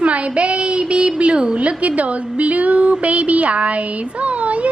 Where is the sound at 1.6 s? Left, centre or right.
Right.